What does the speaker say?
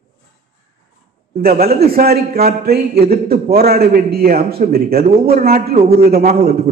இந்த வலதுசாரி காற்றை எதிர்த்து போராட வேண்டிய அம்சம் இருக்கு. அது ஒவ்வொரு நாட்டில் ஒவ்வொரு விதமாக வந்து.